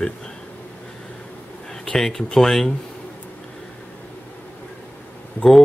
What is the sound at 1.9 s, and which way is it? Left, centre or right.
Speech, centre.